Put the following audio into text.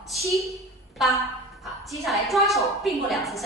7、8，好，接下来抓手并过两侧。